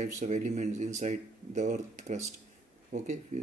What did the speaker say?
Types of elements inside the earth crust. Okay.